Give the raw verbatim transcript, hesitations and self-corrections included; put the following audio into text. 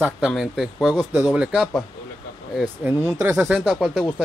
Exactamente, juegos de doble capa. Doble capa. Es, en un trescientos sesenta, ¿cuál te gustaría?